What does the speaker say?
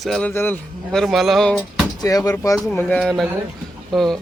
चालेल चालेल. बरं, मला हो चहा बरं पाच मग नागू हो.